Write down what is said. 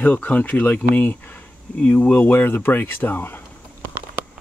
Hill country like me, you will wear the brakes down.